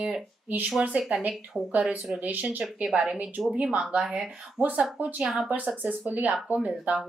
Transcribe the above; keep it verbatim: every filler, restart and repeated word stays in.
ईश्वर से कनेक्ट होकर इस रिलेशनशिप के बारे में जो भी मांगा है वो सब कुछ यहाँ पर सक्सेसफुली आपको मिलता हुआ।